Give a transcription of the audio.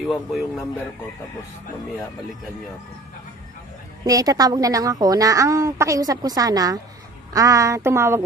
Iwan ko yung number ko, tapos mamaya balikan niyo ako. Hindi, itatawag na lang ako na ang pakiusap ko sana, tumawag.